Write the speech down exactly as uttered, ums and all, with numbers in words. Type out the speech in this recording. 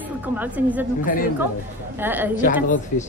لكم عاوتاني زاد نقص لكم. شي واحد غوت فيه.